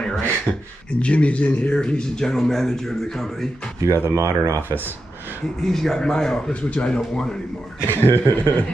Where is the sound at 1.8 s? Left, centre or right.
Centre.